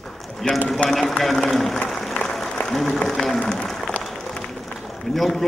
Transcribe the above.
Yang kebanyakannya merupakan penyokong.